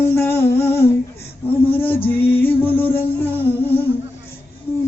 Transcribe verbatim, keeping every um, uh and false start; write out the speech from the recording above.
అమర జీవులు రన్నా.